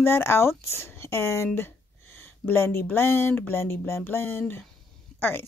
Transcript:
That out and blendy blend, blendy blend, blend. All right,